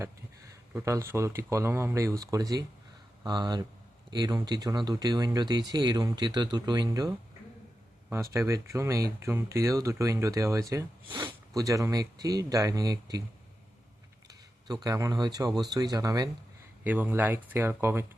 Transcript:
Total 16টি কলম আমরা use করেছি। আর এই রুমটির জন্য দুটি উইন্ডো দিয়েছি, এই রুমটিতেও দুটো window, master bedroom এই রুমটিতেও দুটো উইন্ডো দেওয়া হয়েছে, পূজা রুমে একটি, ডাইনিং একটি। তো কেমন হয়েছে অবশ্যই জানাবেন এবং like, share, comment.